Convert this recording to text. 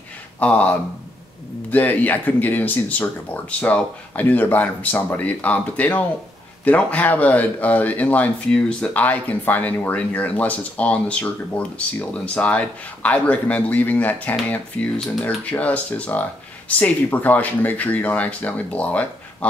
I couldn't get in and see the circuit board, so I knew they were buying it from somebody. But they don't have a inline fuse that I can find anywhere in here unless it's on the circuit board that's sealed inside. I'd recommend leaving that 10 amp fuse in there just as a safety precaution to make sure you don't accidentally blow it.